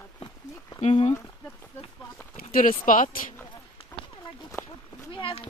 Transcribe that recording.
Picnic. The spot. To the spot. I think I like this spot. We have.